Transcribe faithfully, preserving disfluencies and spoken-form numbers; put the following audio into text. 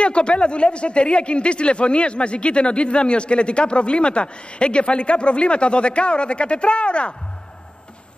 Μια κοπέλα δουλεύει σε εταιρεία κινητής τηλεφωνίας, μαζική τενοντίτιδα, μυοσκελετικά προβλήματα, εγκεφαλικά προβλήματα, δώδεκα ώρα, δεκατέσσερα ώρα.